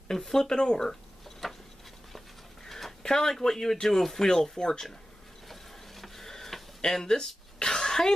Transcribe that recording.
And flip it over. Kind of like what you would do with Wheel of Fortune. And this kind